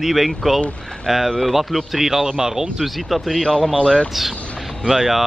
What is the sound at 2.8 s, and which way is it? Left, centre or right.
Speech, centre.